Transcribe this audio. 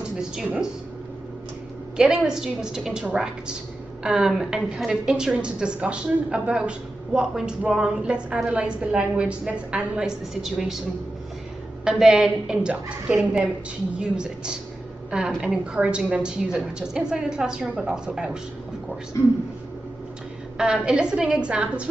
To the students, getting the students to interact and kind of enter into discussion about what went wrong. Let's analyze the language, let's analyze the situation, and then induct, getting them to use it and encouraging them to use it, not just inside the classroom, but also out, of course. Eliciting examples.